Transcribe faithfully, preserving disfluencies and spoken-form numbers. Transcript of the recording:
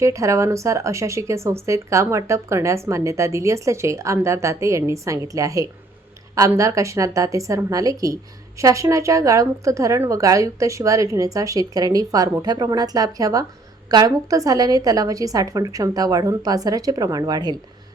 ठरावानुसार अशासकीय संस्थेत काम वाटप करण्यास मान्यता दिली असल्याचे आमदार दाते यांनी सांगितले आहे. आमदार काशीनाथ दाते सर म्हणाले की, शासनाच्या गाळमुक्त धरण व गाळयुक्त शिवार योजनेचा शेतकऱ्यांनी फार मोठ्या प्रमाणात लाभ घ्यावा. गाळमुक्त झाल्याने तलावाची साठवण क्षमता वाढून पाझराचे प्रमाण वाढेल.